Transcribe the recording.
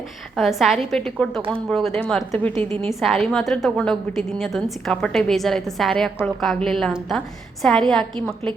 Sari petticoat ತೊಗೊಂಡು ಹೋಗೋದೇ ಮರ್ತು ಬಿಟ್ಟಿದ್ದೀನಿ, ಸ್ಯಾರಿ ಮಾತ್ರ ತೊಗೊಂಡೋಗ್ಬಿಟ್ಟಿದ್ದೀನಿ. ಅದೊಂದು ಸಿಕ್ಕಾಪಟ್ಟೆ ಬೇಜಾರಾಯಿತು, ಸ್ಯಾರಿ ಹಾಕ್ಕೊಳ್ಳೋಕ್ಕಾಗಲಿಲ್ಲ ಅಂತ. ಸ್ಯಾರಿ ಹಾಕಿ ಮಕ್ಳಿಗೆ.